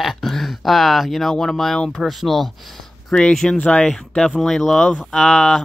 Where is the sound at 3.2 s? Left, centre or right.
Centre.